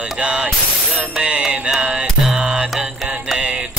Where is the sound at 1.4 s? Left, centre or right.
Centre.